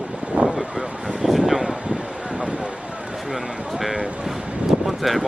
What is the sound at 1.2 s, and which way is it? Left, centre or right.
Speech, centre.